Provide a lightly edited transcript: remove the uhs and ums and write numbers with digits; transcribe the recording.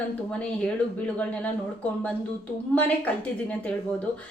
ನಾನು ತುಂಬಾ ಏಳು ಬೀಳುಗಳನ್ನೆಲ್ಲ ನೋಡ್ಕೊಂಡು ಬಂದು ತುಂಬಾ ಕಲ್ತಿದ್ದೀನಿ ಅಂತ ಹೇಳ್ಬೋದು.